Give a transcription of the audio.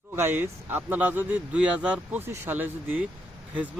তো গাইস, আপনারা যদি 2025 সালে যদি ফেসবুক